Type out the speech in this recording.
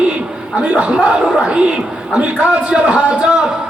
আমি রহমানুর রহিম, আমি কাজিয়াল হাজাত।